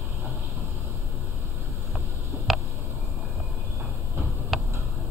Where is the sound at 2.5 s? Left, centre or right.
Centre.